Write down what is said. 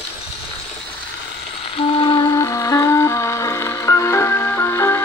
(no speech)